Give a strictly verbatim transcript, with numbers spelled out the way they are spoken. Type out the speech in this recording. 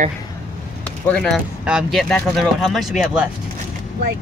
We're gonna um, get back on the road. How much do we have left? Like.